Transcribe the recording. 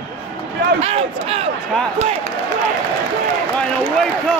Out, out! Quick, quick, quick! Right, now wake up!